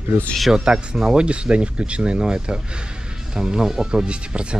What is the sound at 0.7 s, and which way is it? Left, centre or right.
Speech, right.